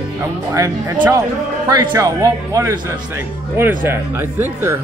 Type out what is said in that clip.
And pray tell, what is this thing? What is that? I think they're